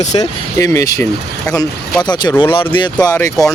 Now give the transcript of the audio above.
এই মেশিন। এখন কথা হচ্ছে রোলার দিয়ে তো আর এই।